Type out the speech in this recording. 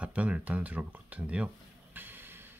답변을 일단 들어볼 텐데요.